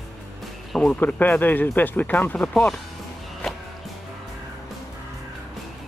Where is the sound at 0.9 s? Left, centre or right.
Left.